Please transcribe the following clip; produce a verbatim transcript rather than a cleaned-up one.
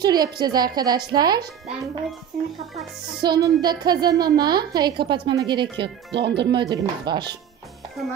Tur yapacağız arkadaşlar. Ben bu ikisini kapattım. Sonunda kazanana, hayır kapatmana gerek yok. Dondurma ödülümüz var. Tamam.